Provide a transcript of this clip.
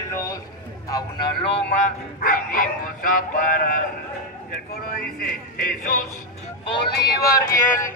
A una loma vinimos a parar. Y el coro dice: Jesús, Bolívar y el